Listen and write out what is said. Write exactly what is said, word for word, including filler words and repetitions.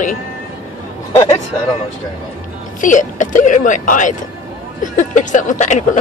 What? I don't know what you're talking about. I see it. I see it in my eyes. Or something. I don't know.